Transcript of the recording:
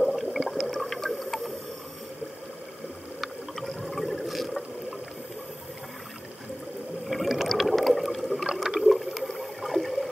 (no speech)